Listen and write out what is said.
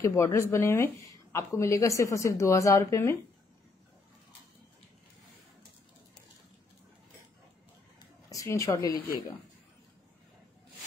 के बॉर्डर्स बने हुए आपको मिलेगा सिर्फ और सिर्फ 2000 रुपये में। स्क्रीनशॉट ले लीजिएगा।